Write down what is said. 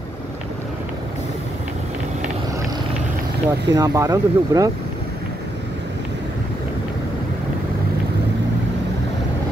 Estou aqui na Barão do Rio Branco.